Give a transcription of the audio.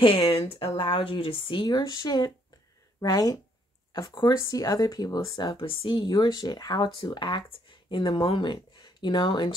And allowed you to see your shit, right? Of course, see other people's stuff, but see your shit, how to act in the moment, you know, and